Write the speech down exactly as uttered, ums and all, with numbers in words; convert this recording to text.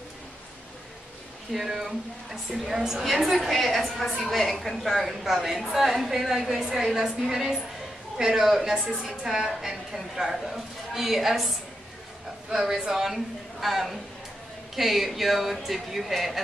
Quiero estudiar. Pienso que es posible encontrar un balance entre la iglesia y las mujeres, pero necesita encontrarlo. Y es la razón um, que yo dibujé.